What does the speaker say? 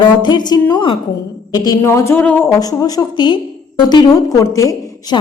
রথের চিহ্ন আঁকুন। এটি নজর ও অশুভ শক্তি প্রতিরোধ করতে।